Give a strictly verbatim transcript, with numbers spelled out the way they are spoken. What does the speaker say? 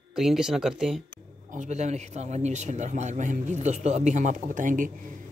Clean किस तरह करते हैं। जी दोस्तों, अभी हम आपको बताएंगे।